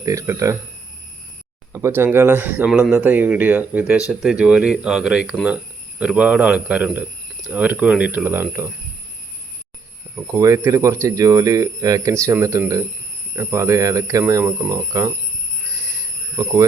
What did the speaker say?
ഇരിക്കട്ടെ. അപ്പോൾ ചങ്കള, നമ്മളിന്നത്തെ ഈ വീഡിയോ വിദേശത്ത് ജോലി ആഗ്രഹിക്കുന്ന ഒരുപാട് ആൾക്കാരുണ്ട്, അവർക്ക് വേണ്ടിയിട്ടുള്ളതാണ് കേട്ടോ. അപ്പോൾ കുവൈത്തിൽ കുറച്ച് ജോലി വേക്കൻസി വന്നിട്ടുണ്ട്. അപ്പോൾ അത് ഏതൊക്കെയെന്ന് നമുക്ക് നോക്കാം. അപ്പോൾ.